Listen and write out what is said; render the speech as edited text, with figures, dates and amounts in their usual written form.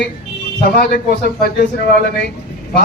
సమాజం కోసం పనిచేసిన వాళ్ళని.